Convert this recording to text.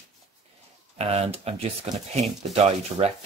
And I'm just going to paint the die direct.